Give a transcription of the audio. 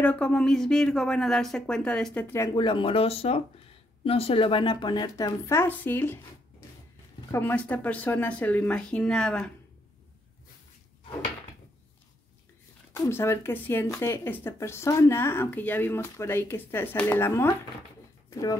Pero como mis Virgo van a darse cuenta de este triángulo amoroso, no se lo van a poner tan fácil como esta persona se lo imaginaba. Vamos a ver qué siente esta persona, aunque ya vimos por ahí que sale el amor. Pero